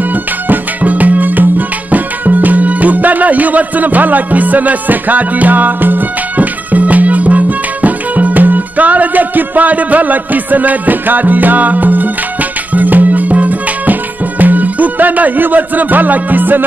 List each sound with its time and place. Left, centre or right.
0.1 s music: right